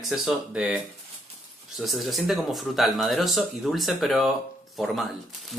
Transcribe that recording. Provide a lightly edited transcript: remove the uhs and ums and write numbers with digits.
Exceso de... O sea, se lo siente como frutal, maderoso y dulce, pero formal.